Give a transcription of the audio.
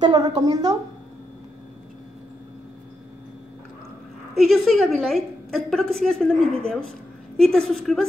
Te lo recomiendo. Y yo soy Gaby Light, espero que sigas viendo mis videos y te suscribas.